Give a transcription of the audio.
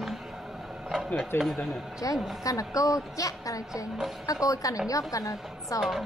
នេះចេញទៅនេះ ចេញកាន់តែកោជាក់កាន់តែចេញអកោកាន់តែញាប់កាន់តែស។